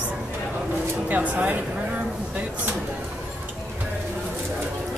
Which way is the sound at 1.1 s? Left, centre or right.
Right.